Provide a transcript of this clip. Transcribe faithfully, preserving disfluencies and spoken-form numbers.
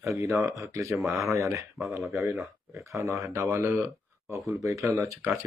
အဂီနော်ကလေချမာရရနေမာလာပြဝေနော်ခါနာဒါဝလခုလဘေခလနာချက။